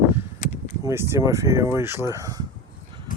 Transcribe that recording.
Ми з Тимофієм вийшли.